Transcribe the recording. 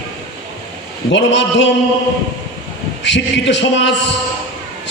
গণমাধ্যম, শিক্ষিত সমাজ।